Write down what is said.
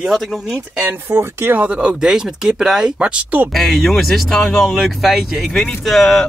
Die had ik nog niet. En vorige keer had ik ook deze met kippendij. Maar het stopt. Hey jongens, dit is trouwens wel een leuk feitje. Ik weet niet